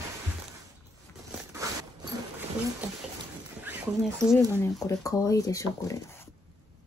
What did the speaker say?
どうだったっけ。これね、そういえばね、これかわいいでしょ、これ。